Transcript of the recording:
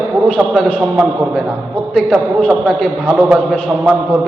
পুরুষ আপনাকে সম্মান করবে না, প্রত্যেকটা পুরুষ আপনাকে ভালোবাসবে, সম্মান করবে।